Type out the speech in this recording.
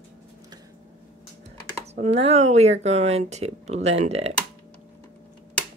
So now we are going to blend it.